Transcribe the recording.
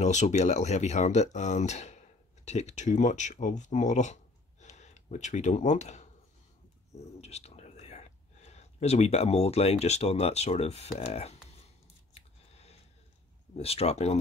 Also be a little heavy-handed and take too much of the model, which we don't want. And just under there. There's a wee bit of mould line just on that sort of the strapping on.